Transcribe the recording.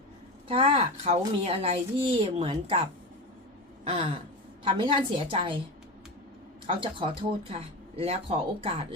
ถ้าเขามีอะไรที่เหมือนกับ ทำให้ท่านเสียใจ เขาจะขอโทษค่ะ แล้วขอโอกาส